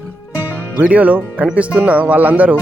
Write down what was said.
వీడియోలో కనిపిస్తున్న వాళ్ళందరూ.